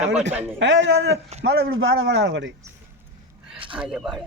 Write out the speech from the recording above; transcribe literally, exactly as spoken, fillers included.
ఏ, మళ్ళీ ఇప్పుడు బాగా పడాలి ఒకటి. అదే బాగా.